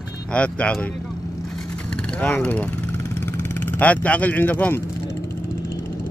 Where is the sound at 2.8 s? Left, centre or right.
Left.